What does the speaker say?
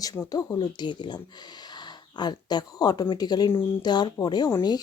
মতো হলুদ দিয়ে দিলাম। আর দেখো অটোমেটিক্যালি নুন দেওয়ার পরে অনেক।